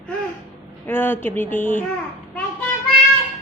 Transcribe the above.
เออ เก็บดีๆ